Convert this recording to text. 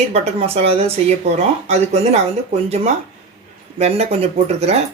Butter masala தான் செய்ய போகிறோம். அதுக்கு வந்து நான் வந்து கொஞ்சமாக வெண்ணெய் கொஞ்சம் போட்டிருக்கிறேன்.